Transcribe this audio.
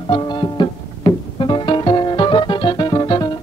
(no speech)